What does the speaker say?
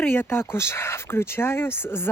Я також включаюсь.